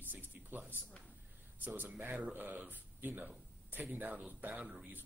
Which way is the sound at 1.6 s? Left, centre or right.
Right.